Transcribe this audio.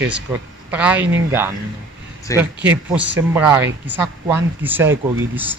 Francesco trae in inganno, Sì. Perché può sembrare chissà quanti secoli di